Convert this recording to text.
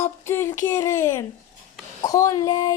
Abdülkerim. Koley.